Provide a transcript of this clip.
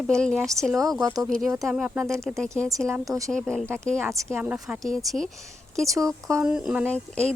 Bell নিয়ে আসছিল, গত ভিডিওতে আমি আপনাদেরকে দেখিয়েছিলাম। তো সেই বেলটাকেই আজকে আমরা ফাটিয়েছি। কিছুক্ষণ মানে এই।